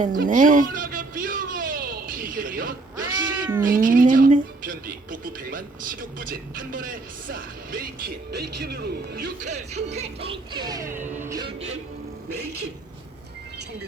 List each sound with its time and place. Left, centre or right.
0.0 s a sound: right
3.2 s cat: centre
3.6 s a woman's voice: right; by 11.0 s centre
11.3 s music: centre